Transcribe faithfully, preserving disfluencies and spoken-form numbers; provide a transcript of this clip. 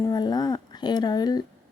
వల్ల hair oil.